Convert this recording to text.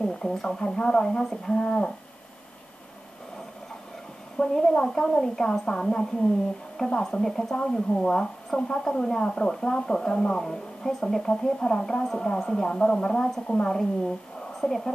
ถึง 2555 วันนี้เวลา 9:03 นาทีพระบาทสมเด็จพระเจ้าอยู่หัว ทรงพระกรุณาโปรดเกล้าโปรดกระหม่อม ให้สมเด็จพระเทพรัตนราชสุดาสยามบรมราชกุมารี เสด็จพระ